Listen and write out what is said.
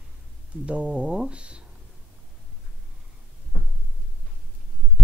2.